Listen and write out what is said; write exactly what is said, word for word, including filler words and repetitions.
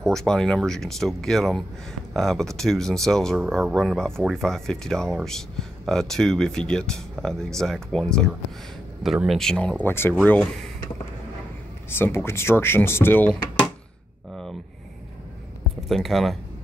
Corresponding numbers, you can still get them, uh, but the tubes themselves are, are running about forty-five, fifty dollars a tube if you get uh, the exact ones that are that are mentioned on it. Like I say, real simple construction still. Um, everything kind of.